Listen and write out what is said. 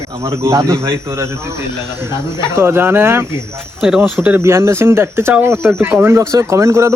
আমার গোপনি ভাই, তোর আছে, তুই তেল লাগা। তো জানে এরকম শুটের behind the scene দেখতে চাও তো একটু কমেন্ট বক্সে কমেন্ট করে।